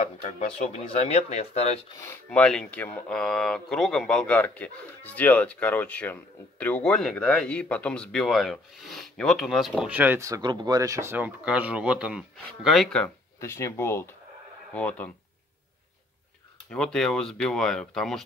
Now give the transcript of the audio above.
Как бы особо незаметно. Я стараюсь маленьким кругом болгарки сделать, короче, треугольник, да, и потом сбиваю. И вот у нас получается, грубо говоря, сейчас я вам покажу. Вот он, гайка, точнее болт. Вот он. И вот я его сбиваю, потому что